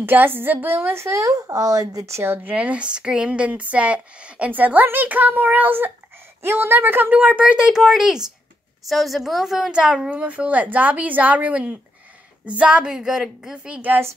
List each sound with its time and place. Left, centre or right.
0.0 s a woman's voice: right
2.3 s a woman's voice: right; by 10.1 s centre
10.1 s a woman's voice: right
13.7 s speech: right